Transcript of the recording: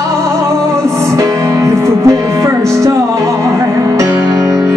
If the very first time.